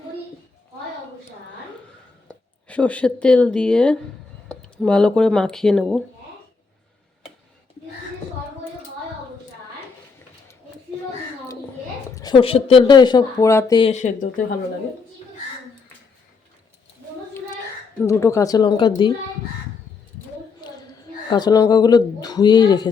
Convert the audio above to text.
সর্ষের তেল দিয়ে ভালো করে মাখিয়ে নেব। সর্ষের তেলটা এসব পোড়াতে সেদ্ধতে ভালো লাগে। দুটো কাঁচা লঙ্কা দিই, কাঁচা লঙ্কাগুলো ধুয়েই রেখে।